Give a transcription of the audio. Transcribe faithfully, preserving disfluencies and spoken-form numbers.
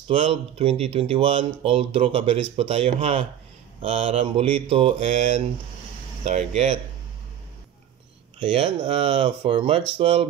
twelve, twenty twenty-one, all draw coverage po tayo ha. Uh, Rambolito and Target. Ayan, uh, for March twelve,